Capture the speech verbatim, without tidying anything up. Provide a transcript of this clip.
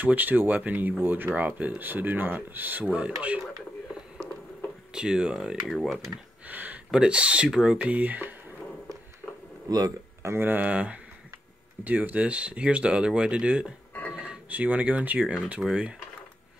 Switch to a weapon, you will drop it, so do not switch to uh, your weapon. But it's super O P. Look, I'm gonna do with this. Here's the other way to do it. So you wanna go into your inventory.